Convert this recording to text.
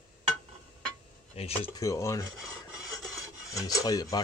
And you just put it on and you slide it back.